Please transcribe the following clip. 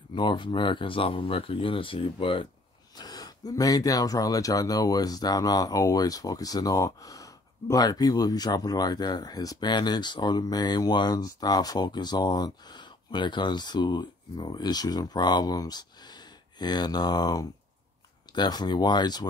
North America and South America unity. But the main thing I'm trying to let y'all know is that I'm not always focusing on black people, if you try to put it like that. Hispanics are the main ones that I focus on when it comes to, you know, issues and problems. And definitely whites.